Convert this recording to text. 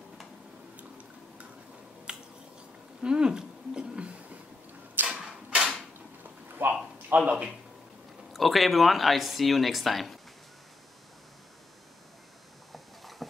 Wow, I love it. Okay everyone, I see you next time.